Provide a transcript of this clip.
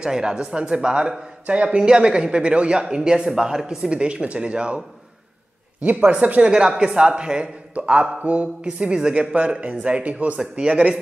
चाहे राजस्थान से बाहर, चाहे आप इंडिया में कहीं पे भी रहो या इंडिया से बाहर किसी भी देश में चले जाओ, ये परसेप्शन अगर आपके साथ है तो आपको किसी भी जगह पर एंजाइटी हो सकती है। अगर इस